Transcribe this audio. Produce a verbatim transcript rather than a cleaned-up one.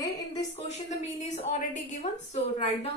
In this question the mean is already given, so write down.